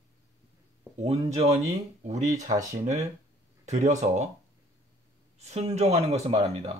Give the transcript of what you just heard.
온전히 우리 자신을 들여서 순종하는 것을 말합니다.